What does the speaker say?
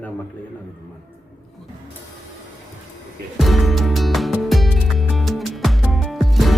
ನಮ್ಮ ಮಕ್ಕಳಿಗೆ ನಾವು ಇದು ಮಾಡ್ತೀವಿ.